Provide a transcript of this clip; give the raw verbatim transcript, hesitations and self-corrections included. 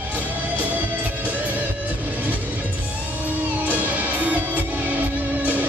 (no speech)